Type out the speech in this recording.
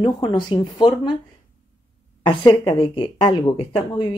Enojo nos informa acerca de que algo que estamos viviendo